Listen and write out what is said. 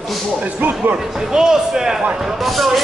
It's good work.